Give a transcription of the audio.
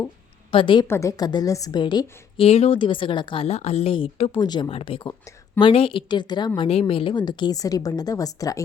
ಪದೇ ಪದೇ ಕದಲಿಸಬೇಡಿ. 7 ದಿವಸಗಳ ಕಾಲ ಅಲ್ಲೇ ಇಟ್ಟು ಪೂಜೆ ಮಾಡಬೇಕು. ಮಣೆ ಇಟ್ಟಿರ್ತೀರ, ಮಣೆ ಮೇಲೆ ಒಂದು ಕೇಸರಿ ಬಣ್ಣದ ವಸ್ತ್ರ.